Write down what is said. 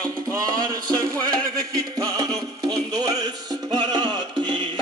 Cantar se vuelve gitano cuando es para ti.